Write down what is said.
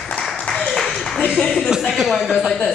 The second one goes like this.